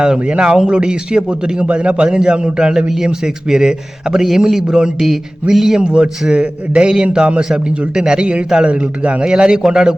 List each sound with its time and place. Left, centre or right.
0.0 s a man's voice: right
5.8 s a man's voice: right
9.2 s a man's voice: centre